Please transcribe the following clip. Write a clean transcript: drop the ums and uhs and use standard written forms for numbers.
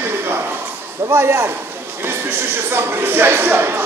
Давай, Ярик. І не спіши, ще сам приїжджай.